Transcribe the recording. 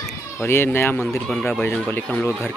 और ये नया मंदिर बन रहा है बजरंगबली का, हम लोग घर।